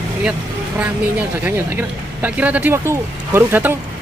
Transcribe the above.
Lihat ramenya dagangnya. Tak kira tadi waktu baru datang.